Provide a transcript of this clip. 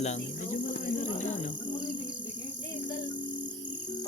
Lang. Medyo malaki na rin siya, no? Hindi,.